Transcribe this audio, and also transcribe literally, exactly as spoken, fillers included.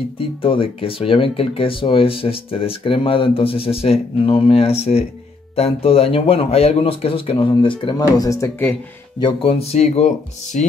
Poquitito de queso. Ya ven que el queso es este descremado, entonces ese no me hace tanto daño. Bueno, hay algunos quesos que no son descremados. Este que yo consigo, sí.